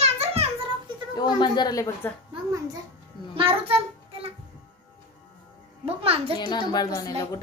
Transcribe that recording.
मांजर, मांजर बघ तिथं बघ. ಮಾಂಜರ್ आले बघ जा. मग मांजर मारू, चल त्याला. बघ मांजर तिथं बघ ಏನು ಅನ್ಬಾರ್ದು ಅವನೆಲ್ಲ. बसलाय.